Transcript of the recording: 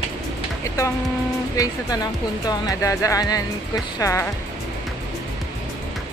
Itong place na to ng Kwun Tong, nadadaanan ko siya.